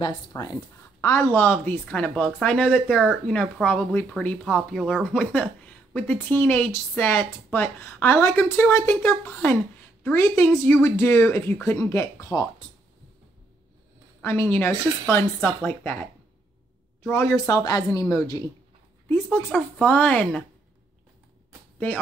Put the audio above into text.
Best friend. I love these kind of books. I know that they're, you know, probably pretty popular with the teenage set, but I like them too. I think they're fun. 3 things you would do if you couldn't get caught. I mean, you know, it's just fun stuff like that. Draw yourself as an emoji. These books are fun. They